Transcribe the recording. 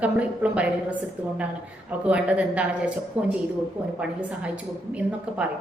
നമ്മൾ ഇപ്പോഴും പറയും ഡ്രസ്സ് എടുത്തുകൊണ്ടാണ്, അവൾക്ക് വേണ്ടത് എന്താണ് വിചാരിച്ചൊക്കെ ഓൻ ചെയ്തു കൊടുക്കും, ഓന് പണിയിൽ സഹായിച്ചു കൊടുക്കും എന്നൊക്കെ പറയും.